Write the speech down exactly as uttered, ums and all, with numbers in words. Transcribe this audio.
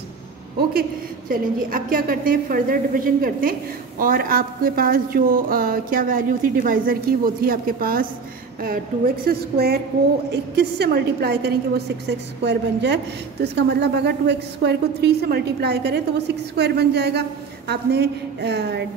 Okay, चलें जी, अब क्या करते हैं, फर्दर डिवीजन करते हैं। और आपके पास जो आ, क्या वैल्यू थी डिवाइज़र की, वो थी आपके पास to x square को इक्कीस से मल्टीप्लाई करें कि वो six x square बन जाए। तो इसका मतलब अगर to x square को थ्री से मल्टीप्लाई करें तो वो सिक्स स्क्वायर बन जाएगा। आपने।